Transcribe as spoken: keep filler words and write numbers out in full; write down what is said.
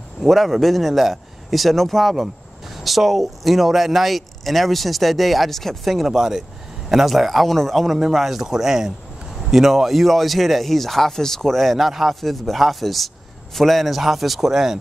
Whatever, bi'idhnillah. He said, no problem. So, you know, that night and ever since that day, I just kept thinking about it. And I was like, I wanna, I wanna memorize the Quran. You know, you'd always hear that he's Hafiz Quran, not Hafiz, but Hafiz. Fulan is Hafiz Quran.